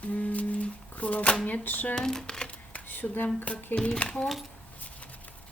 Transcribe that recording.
Królowa mieczy, siódemka kielichów.